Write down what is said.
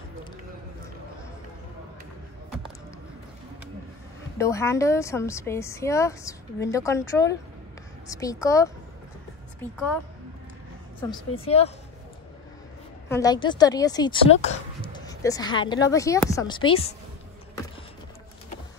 Door handle, some space here, window control, speaker, some space here. And like this the rear seats look. There's a handle over here, some space.